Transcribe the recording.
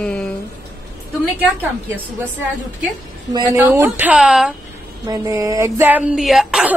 तुमने क्या काम किया सुबह से आज उठ के? मैंने उठा, मैंने एग्जाम दिया।